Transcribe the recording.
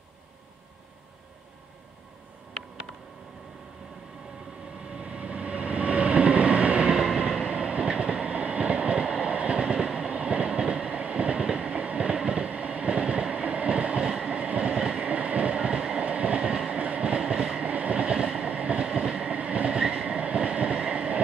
(no speech)